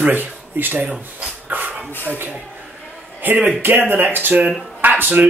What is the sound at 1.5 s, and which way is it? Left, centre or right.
Dog, right.